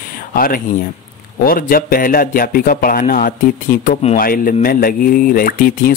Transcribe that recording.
आ रही हैं। और जब पहले अध्यापिका पढ़ाने आती थी तो मोबाइल में लगी रहती थी।